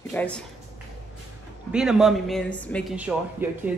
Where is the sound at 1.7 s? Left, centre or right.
Centre.